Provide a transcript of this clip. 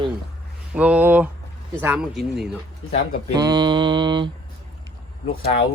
โอ้ ที่สามมันกินนี่เนาะ ที่สามก็เป็น ลูกสาว